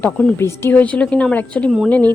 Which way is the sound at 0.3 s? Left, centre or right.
Left.